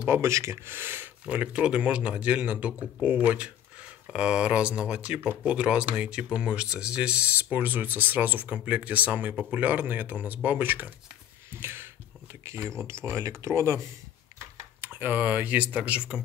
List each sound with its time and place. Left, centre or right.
0.0 s speech: right
1.2 s speech: centre
11.5 s a sound: right
12.6 s speech: right
14.8 s speech: right